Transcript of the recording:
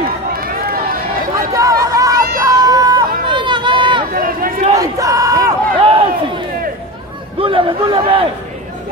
Έτσι. Δούλευε, δούλευε.